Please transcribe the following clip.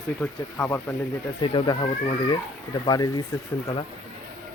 হচ্ছে খাবার প্যান্ডেল যেটা, সেটাও দেখাবো তোমাদেরকে। এটা বাড়ির রিসেপশন তলা।